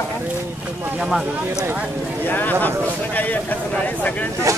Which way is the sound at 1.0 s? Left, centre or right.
Centre.